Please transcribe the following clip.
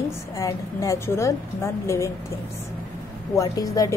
And natural non-living things. What is the